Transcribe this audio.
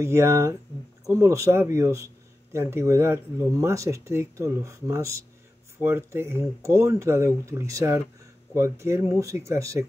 Ya como los sabios de antigüedad, lo más estricto, lo más fuerte en contra de utilizar cualquier música.